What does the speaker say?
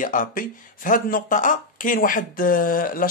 AB. في هذه النقطة A كاين واحد.